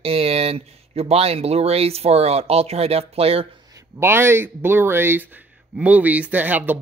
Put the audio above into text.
and you're buying Blu-rays for an UltraHiDef player, buy Blu-rays movies that have the